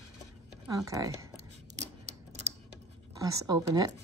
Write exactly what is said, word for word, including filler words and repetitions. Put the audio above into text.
Okay, let's open it.